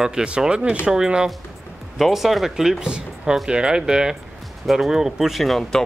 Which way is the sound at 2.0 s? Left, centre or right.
Centre.